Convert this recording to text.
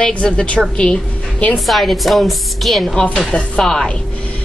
Legs of the turkey inside its own skin off of the thigh.